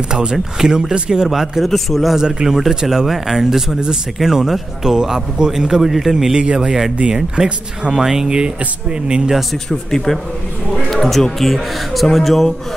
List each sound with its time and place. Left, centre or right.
0.1 s speech: right; by 2.1 s centre
2.1 s speech: centre
5.8 s speech: centre; by 7.5 s right
7.9 s speech: centre
9.0 s speech: right
9.7 s a man's voice: centre